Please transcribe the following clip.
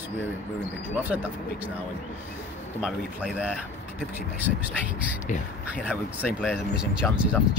We're in big trouble. I've said that for weeks now, and don't matter who you play there, people keep making the same mistakes. Yeah. You know, the same players are missing chances after.